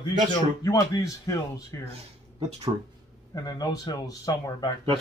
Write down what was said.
That's true. You want these hills here. That's true. And then those hills somewhere back there.